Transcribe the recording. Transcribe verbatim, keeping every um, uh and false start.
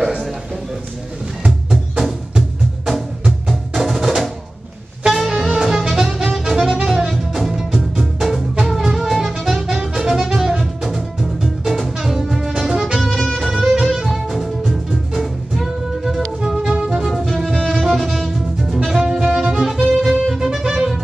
(no speech)